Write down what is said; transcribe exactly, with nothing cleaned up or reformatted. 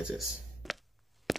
This.